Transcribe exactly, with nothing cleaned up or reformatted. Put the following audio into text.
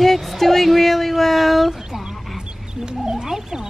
Chick's doing really well.